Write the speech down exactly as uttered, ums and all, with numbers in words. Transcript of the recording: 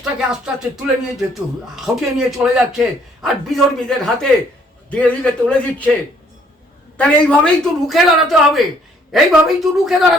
তাকে আস্তে আস্তে তুলে নিয়ে যেত, হটিয়ে নিয়ে চলে যাচ্ছে আর বিধর্মীদের হাতে ধীরে ধীরে তুলে দিচ্ছে। তাহলে এইভাবেই তো রুখে দাঁড়াতে হবে, এইভাবেই তো রুখে দাঁড়াতে।